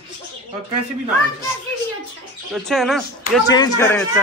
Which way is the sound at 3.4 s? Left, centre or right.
Centre.